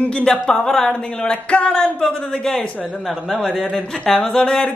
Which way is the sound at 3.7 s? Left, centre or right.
Centre.